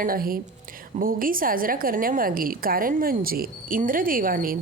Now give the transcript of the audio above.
आहे. भोगी साजरा करण्यामागील कारण म्हणजे इंद्रदेवाने.